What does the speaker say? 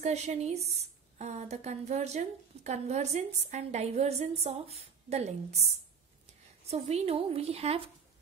Discussion is the convergence and divergence of the lens. So we know we have